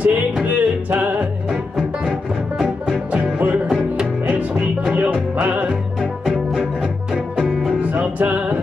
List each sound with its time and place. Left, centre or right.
0.0 s music: right
1.5 s music: centre
3.1 s music: right
7.3 s music: centre
7.8 s music: right